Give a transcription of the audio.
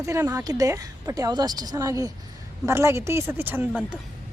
ನಾನು ಹಾಕಿದ್ದೆ, ಬಟ್ ಯಾವುದೂ ಅಷ್ಟು ಚೆನ್ನಾಗಿ ಬರಲಾಗಿತ್ತು. ಈ ಸತಿ ಚಂದ ಬಂತು.